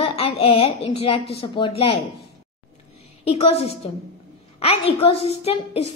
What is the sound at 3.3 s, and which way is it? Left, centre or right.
A woman's voice, left.